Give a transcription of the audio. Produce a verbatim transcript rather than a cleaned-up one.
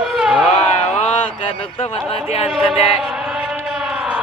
Wah, wah, ka nukto mat mati an kan.